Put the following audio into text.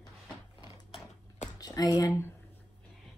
So, ayan.